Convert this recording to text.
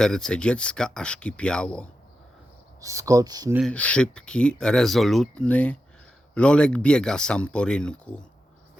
Serce dziecka aż kipiało. Skoczny, szybki, rezolutny, Lolek biega sam po rynku.